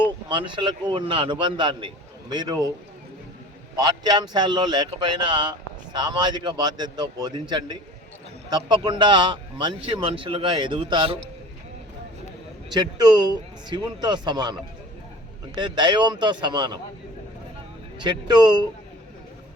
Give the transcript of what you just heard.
మనుషులకు ఉన్న అనుబంధాన్ని మీరు పాఠ్యాంశాల్లో లేకపోయినా సామాజిక బాధ్యతతో బోధించండి. తప్పకుండా మంచి మనుషులుగా ఎదుగుతారు. చెట్టు శివునితో సమానం, అంటే దైవంతో సమానం. చెట్టు.